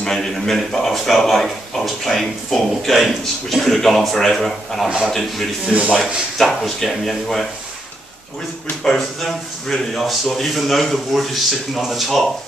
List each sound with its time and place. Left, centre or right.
0.0 s speech: centre
8.8 s speech: centre